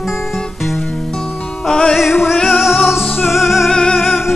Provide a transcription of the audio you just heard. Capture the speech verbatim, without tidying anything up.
I will serve.